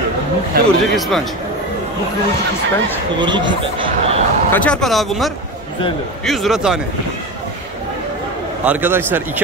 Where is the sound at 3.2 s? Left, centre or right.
Centre.